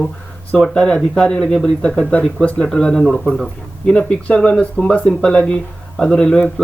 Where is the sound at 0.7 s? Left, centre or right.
Centre.